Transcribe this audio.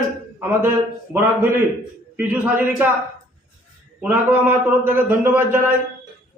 আমাদের বরাকভ্যালির পীযূষ হাজারিকা, ওনাকেও আমার তরফ থেকে ধন্যবাদ জানাই।